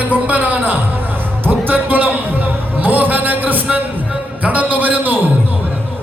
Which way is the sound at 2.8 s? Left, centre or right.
Right.